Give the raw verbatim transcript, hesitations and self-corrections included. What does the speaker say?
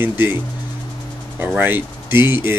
And D. All right, D